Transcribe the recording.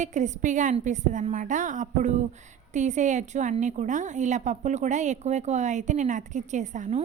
క్రిస్పీగా అనిపిస్తుంది అనమాట. అప్పుడు తీసేయచ్చు అన్నీ కూడా. ఇలా పప్పులు కూడా ఎక్కువ ఎక్కువగా అయితే నేను అతికిచ్చేసాను.